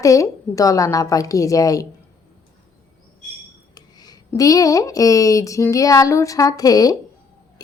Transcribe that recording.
দলা না পাকিয়ে যায়। দিয়ে এই ঝিঙে আলুর সাথে।